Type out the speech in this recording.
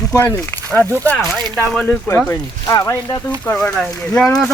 કોઈ નહીં. આ જો કે આવા ઈંડા મળે કોઈ કોઈ નહીં. આવા ઈંડા તો શું કરવાના છે? વેણવા.